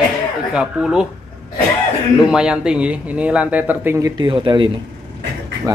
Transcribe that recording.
30, lumayan tinggi. Ini lantai tertinggi di hotel ini.